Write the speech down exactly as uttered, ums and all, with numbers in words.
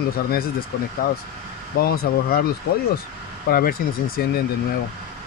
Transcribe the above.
Los arneses desconectados. Vamos a borrar los códigos para ver si nos encienden de nuevo.